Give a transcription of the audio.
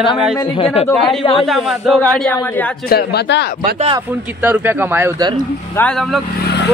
Comment में लिख देना, दो गाड़ी बहुत दो गाड़ी हमारी आ चुकी है। बता बता, अपन कितना रुपया कमाए उधर? गाइस, हम लोग।